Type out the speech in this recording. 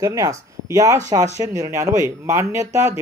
करण्यास या शासन निर्णयान्वये मान्यता.